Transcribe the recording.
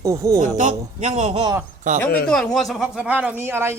โอ้โห ฝนตกยังบ่พอ ครับ ยังไปตรวจหัวสะพอกสะพานว่ามีอะไร